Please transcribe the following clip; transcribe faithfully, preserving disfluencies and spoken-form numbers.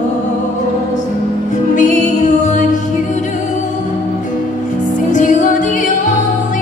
Me like you do. Seems you are the only.